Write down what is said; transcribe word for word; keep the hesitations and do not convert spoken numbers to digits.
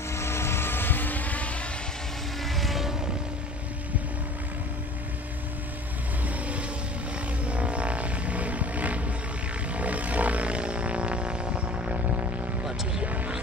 T.